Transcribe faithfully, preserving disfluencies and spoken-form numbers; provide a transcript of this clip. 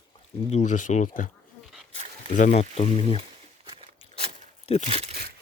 Дуже солодка. Занадто мені. Ти тут.